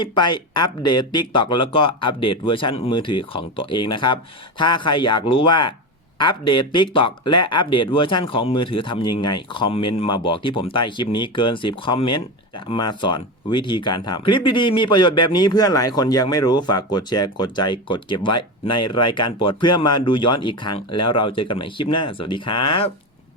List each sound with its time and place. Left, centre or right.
0.0 s speech: centre